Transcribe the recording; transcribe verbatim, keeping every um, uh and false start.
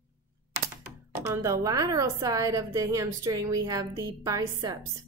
On the lateral side of the hamstring, we have the biceps.